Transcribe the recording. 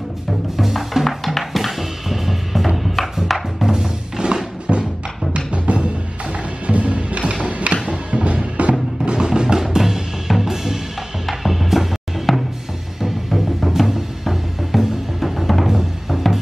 (no speech)